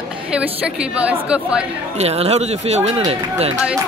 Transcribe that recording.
It was tricky, but it's a good fight. Yeah, and how did you feel winning it then? I was